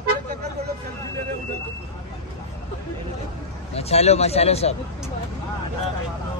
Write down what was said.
मसालो मसालो सब।